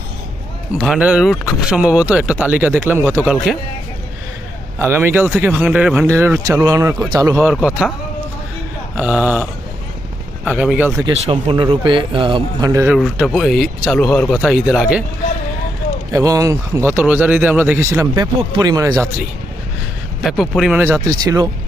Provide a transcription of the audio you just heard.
ভান্ডারা root খুব সম্ভবত একটা তালিকা দেখলাম গতকালকে, আগামীকাল থেকে ভান্ডারিয়া রুট চালু হওয়ার কথা। আগামীকাল থেকে সম্পূর্ণরূপে ভান্ডারিয়া রুটটা এই চালু হওয়ার কথা ঈদের আগে। এবং গত রোজার ঈদে আমরা দেখেছিলাম ব্যাপক পরিমাণে যাত্রী ছিল।